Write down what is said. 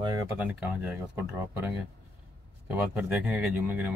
आएगा, पता नहीं कहाँ जाएगा, उसको ड्रॉप करेंगे। उसके बाद फिर देखेंगे कि जुम्मे की।